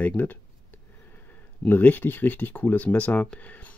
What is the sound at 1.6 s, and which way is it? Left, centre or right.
Speech, left.